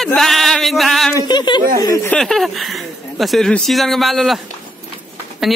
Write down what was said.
दामी दामी। कसरी सिजनको बालो ल। अनि।